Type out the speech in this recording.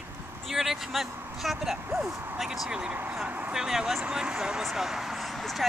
You're gonna come and pop it up, woo, like a cheerleader. Huh. Clearly I wasn't one because I almost fell down. Let's try.